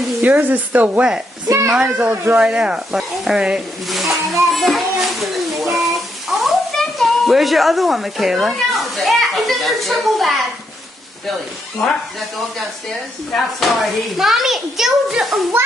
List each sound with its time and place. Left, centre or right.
0.2 s speech: centre
2.4 s a child's voice: centre
13.3 s a child's voice: centre